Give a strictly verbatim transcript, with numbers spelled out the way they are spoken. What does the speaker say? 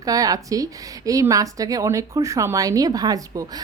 আছেই এই মাছটাকে অনেকক্ষণ সময় নিয়ে ভাজবো।